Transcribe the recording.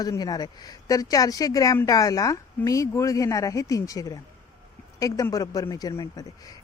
मोजून घेणार आहे. तर 400 ग्रॅम डाळला मी गूळ घेणार आहे 300 ग्रॅम, एकदम बरोबर मेजरमेंटमध्ये.